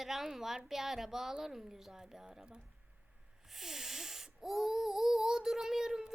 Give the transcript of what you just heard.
Liram var. Bir araba alırım, güzel bir araba. Oo, duramıyorum.